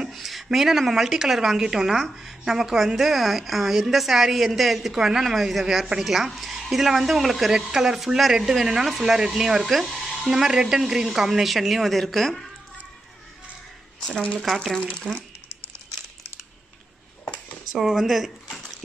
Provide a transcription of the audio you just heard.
மெயினாக நம்ம multi colour வாங்கிட்டோன்னா நமக்கு வந்து எந்த சாரீ எந்த இதுக்கு வேணால் நம்ம இதை வேர் பண்ணிக்கலாம். இதில் வந்து உங்களுக்கு ரெட் கலர் ஃபுல்லாக ரெட்டு வேணும்னாலும் ஃபுல்லாக ரெட்லேயும் இருக்குது. இந்த மாதிரி red and green காம்பினேஷன்லேயும் இது இருக்குது. ஸோ நான் உங்களுக்கு காட்டுறேன் உங்களுக்கு. ஸோ வந்து.